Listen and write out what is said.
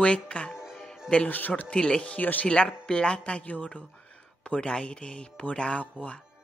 Hueca de los sortilegios hilar plata y oro por aire y por agua.